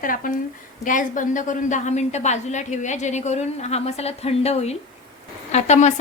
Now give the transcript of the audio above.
तर आपण गॅस बंद करून 10 मिनटं बाजूला ठेवूया, जेणेकरून हा मसाला थंड होईल. आता मसाला.